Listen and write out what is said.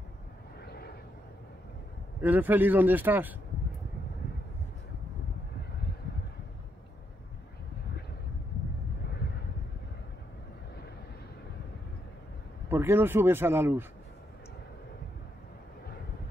¿Eres feliz donde estás? ¿Por qué no subes a la luz?